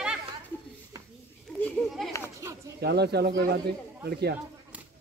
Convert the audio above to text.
चलो चलो कोई बात नहीं लड़कियां।